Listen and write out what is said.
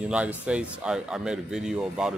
United States. I made a video about it.